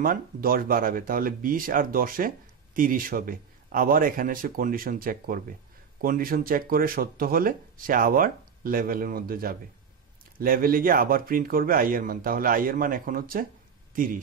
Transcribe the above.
মান 10 বাড়াবে, তাহলে 20 আর 10-এ 30 হবে। আবার এখানে সে কন্ডিশন চেক করবে, কন্ডিশন চেক করে সত্য হলে সে আবার লেভেলের মধ্যে যাবে, লেভেলে গিয়ে আবার প্রিন্ট করবে আই এর মান, তাহলে আই এর মান এখন হচ্ছে 30।